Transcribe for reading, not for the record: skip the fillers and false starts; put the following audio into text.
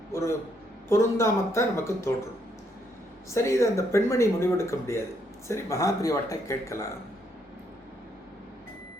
ஒரு பொருந்தாமத்தான் நமக்கு தோன்றும். சரி, இது அந்த பெண்மணி முடிவெடுக்க முடியாது. சரி, மகாபெரியவாட்ட கேட்கலாம்.